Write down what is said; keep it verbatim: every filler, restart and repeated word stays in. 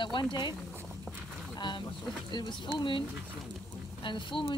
One day, um, it was full moon, and the full moon.